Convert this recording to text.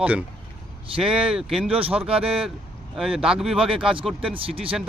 সে কেন্দ্রীয় সরকারের ডাক বিভাগে কাজ করতেন, সিটি সেন্টার।